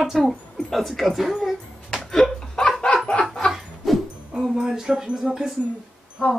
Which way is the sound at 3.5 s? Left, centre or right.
Centre.